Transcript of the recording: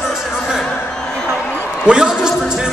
Okay. Well, y'all just pretend.